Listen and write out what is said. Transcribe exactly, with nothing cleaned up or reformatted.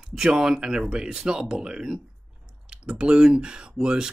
John and everybody, it's not a balloon. The balloon was